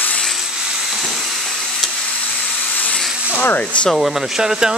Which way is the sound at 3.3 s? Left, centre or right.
Left.